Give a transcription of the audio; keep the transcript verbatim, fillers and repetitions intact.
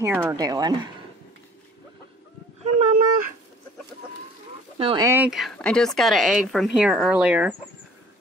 Here are doing. Hi, Mama. No egg. I just got an egg from here earlier.